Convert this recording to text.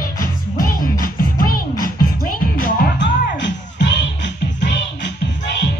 Swing, swing, swing your arms. Swing, swing, swing.